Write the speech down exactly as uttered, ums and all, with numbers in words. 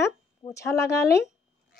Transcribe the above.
आप पोछा लगा लें।